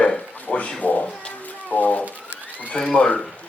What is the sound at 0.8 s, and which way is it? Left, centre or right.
Cat, left.